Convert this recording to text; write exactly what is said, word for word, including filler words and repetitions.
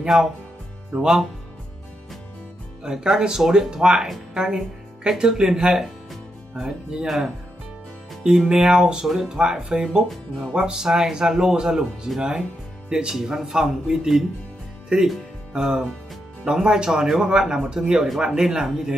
Nhau, đúng không? Đấy, các cái số điện thoại, các cái cách thức liên hệ. Đấy, như là email, số điện thoại, Facebook, website, Zalo, Zalo gì đấy, địa chỉ văn phòng uy tín. Thế thì uh, đóng vai trò nếu mà các bạn là một thương hiệu thì các bạn nên làm như thế.